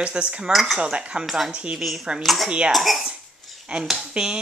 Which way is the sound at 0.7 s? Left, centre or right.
Right.